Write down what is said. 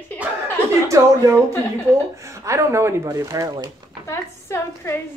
You don't know people? I don't know anybody, apparently. That's so crazy.